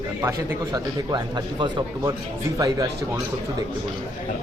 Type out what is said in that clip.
পাশে থেকো, সাথে থেকো। And 31 October ZEE5-এ আসছে গণশত্রু, দেখতে বলুন।